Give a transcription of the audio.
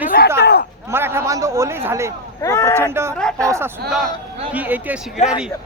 सुद्धा मराठा बांधव ओले झाले व प्रचंड पावसात सुद्धा ही ऐतिहासिक रॅली.